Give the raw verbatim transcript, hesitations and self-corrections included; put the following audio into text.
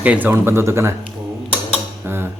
ಇಲ್ಲಿ ಸೌಂಡ್ ಬಂದದ್ದು ಕಣ. ಹಾಂ.